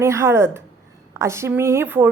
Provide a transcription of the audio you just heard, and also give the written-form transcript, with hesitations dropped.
आणि हळद अशी मी ही फोड.